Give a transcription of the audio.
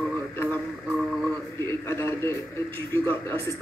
Dalam ada juga sistem.